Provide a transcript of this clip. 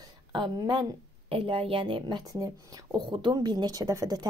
Mən elə, yəni mətni oxudum, bir neçə dəfə də.